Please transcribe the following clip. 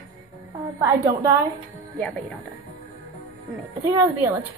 But I don't die? Yeah, but you don't die. Maybe. I think I'd rather be a lich.